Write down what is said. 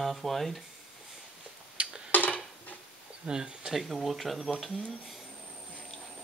Half wide. So take the water at the bottom.